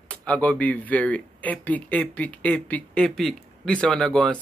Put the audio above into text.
I gonna be very epic, epic, epic, epic. This one I go and.